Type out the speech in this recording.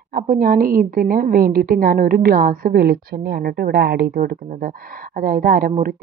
അപ്പോൾ ഞാൻ ഇതിന് വേണ്ടിയിട്ട് ഞാനൊരു ഗ്ലാസ് വെളിച്ചെണ്ണയാണ് കേട്ടോ ഇവിടെ ആഡ് ചെയ്ത് കൊടുക്കുന്നത്. അതായത് അരമുറി.